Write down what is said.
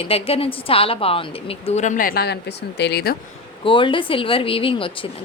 దగ్గర నుంచి చాలా బాగుంది, మీకు దూరంలో ఎలా కనిపిస్తుందో తెలీదు. Gold silver weaving వచ్చింది.